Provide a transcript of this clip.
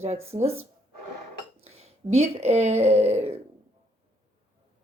Olacaksınız. Bir